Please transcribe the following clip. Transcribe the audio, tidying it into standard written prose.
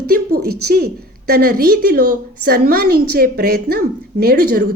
గుర్తింపు ఇచ్చి తన రీతిలో సన్మానించే ప్రయత్నం నేడు జరుగుతుంది.